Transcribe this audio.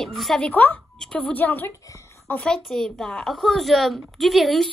Vous savez quoi? Je peux vous dire un truc. En fait, bah, à cause du virus,